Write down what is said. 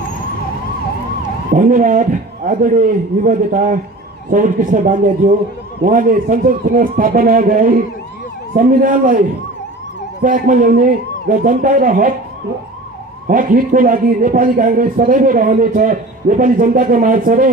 धन्यवाद आदरणीय युवा नेता सौर कृष्ण बानियाज्यू। उहाँले संसद पुनर्स्थापना गरी संविधानलाई ट्र्याकमा ल्याउने र जनता र हक हितको लागि नेपाली काङ्ग्रेस सदैव रहनेछ। नेपाली जनताको माझ सधैँ।